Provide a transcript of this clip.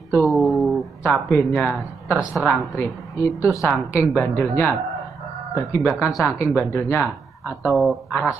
Itu cabenya terserang trip, itu saking bandelnya, bagi bahkan saking bandelnya atau aras.